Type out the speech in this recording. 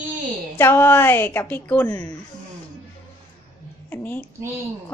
จอยกับพี่กุล อันนี้ นี่